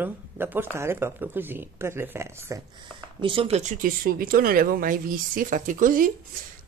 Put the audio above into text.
Da portare proprio così per le feste. Mi sono piaciuti subito, non li avevo mai visti fatti così.